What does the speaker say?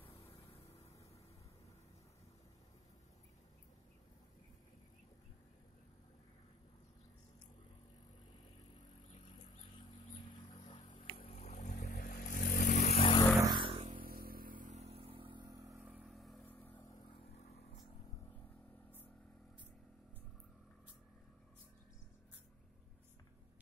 (no speech)